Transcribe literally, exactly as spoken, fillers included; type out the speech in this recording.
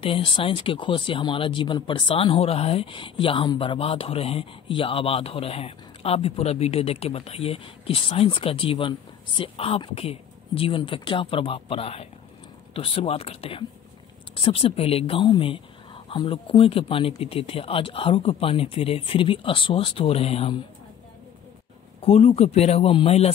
हैं साइंस के खोज से हमारा जीवन परेशान हो रहा है या हम बर्बाद हो रहे हैं या आबाद हो रहे हैं। आप भी पूरा वीडियो देख के बताइए कि साइंस का जीवन से आपके जीवन पर क्या प्रभाव पड़ा है। तो शुरुआत करते हैं। सबसे पहले गांव में हम लोग कुएं के पानी पीते थे, आज आर ओ के पानी पी रहे, फिर भी अस्वस्थ हो रहे हैं हम। कोल्हू के पेरा हुआ मैला।